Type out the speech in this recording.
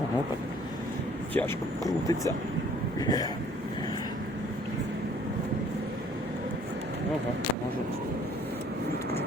Ого, так тяжко крутиться. Ага, можу.